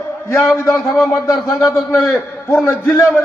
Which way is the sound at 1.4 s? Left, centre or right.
Left.